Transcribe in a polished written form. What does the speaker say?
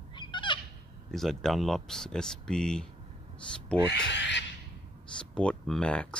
These are Dunlops SP Sportmax.